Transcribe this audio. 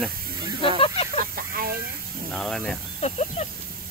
អត់តែឯង ដល់ហើយនេះ។